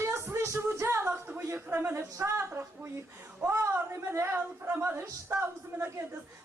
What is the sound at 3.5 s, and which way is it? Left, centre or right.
Speech, right.